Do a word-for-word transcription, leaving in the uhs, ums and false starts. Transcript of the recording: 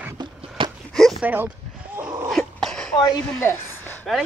Failed. Or even this. Ready?